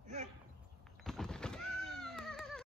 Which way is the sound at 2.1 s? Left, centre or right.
Centre.